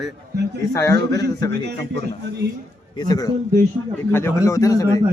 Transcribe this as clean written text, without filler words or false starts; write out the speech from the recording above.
हे सायाळ वगैरे ना सगळे, हे संपूर्ण हे सगळं हे खाली वगैरे होते ना सगळे.